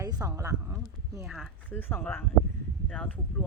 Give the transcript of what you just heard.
สองหลังนี่ค่ะ ซื้อสองหลัง แล้วทุบรวม